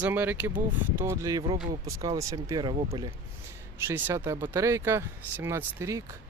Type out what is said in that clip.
З Америки був, то для Європи випускалася Ампера в Opel. 60-та батарейка, 17 рік.